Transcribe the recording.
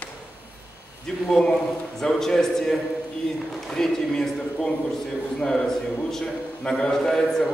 Дипломом за участие и третье место в конкурсе «Узнай Россию лучше» награждается.